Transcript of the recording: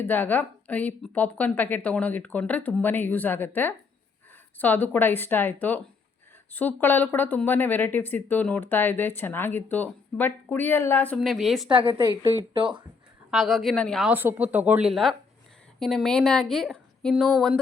ಇದ್ದಾಗ ಈ popcorn packet ತೊಗೊಂಡೋಗಿ ಇಟ್ಕೊಂಡ್ರೆ ತುಂಬಾ ಯೂಸ್ ಆಗುತ್ತೆ. ಸೊ ಅದು ಕೂಡ ಇಷ್ಟ ಆಯಿತು. ಸೂಪ್ಗಳಲ್ಲೂ ಕೂಡ ತುಂಬಾ ವೆರೈಟೀಸ್ ಇತ್ತು, ನೋಡ್ತಾ ಇದ್ದೆ, ಚೆನ್ನಾಗಿತ್ತು. ಬಟ್ ಕುಡಿಯಲ್ಲ, ಸುಮ್ಮನೆ ವೇಸ್ಟ್ ಆಗುತ್ತೆ ಇಟ್ಟು ಇಟ್ಟು. ಹಾಗಾಗಿ ನಾನು ಯಾವ ಸೂಪು ತೊಗೊಳ್ಳಿಲ್ಲ. ಇನ್ನು ಮೇನಾಗಿ ಇನ್ನೂ ಒಂದು.